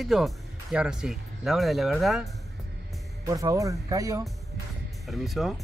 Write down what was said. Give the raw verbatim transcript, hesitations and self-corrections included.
Y ahora sí, la hora de la verdad. Por favor, Cayo. Permiso.